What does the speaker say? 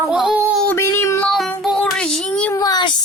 Oo, benim Lamborghini'm var.